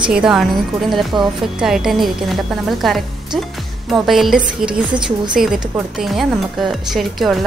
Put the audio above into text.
ചെയ്തതാണെങ്കിൽ കൂടി നല്ല പെർഫെക്റ്റ് ആയിട്ട് തന്നെ ഇരിക്കുന്നുണ്ട്. അപ്പോൾ നമ്മൾ കറക്റ്റ് മൊബൈലിന്റെ സീരീസ് ചൂസ് ചെയ്തിട്ട് കൊടുത്തു കഴിഞ്ഞാൽ നമുക്ക് ശരിക്കുള്ള